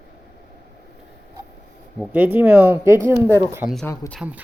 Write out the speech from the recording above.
뭐 깨지면 깨지는 대로 감사하고 참.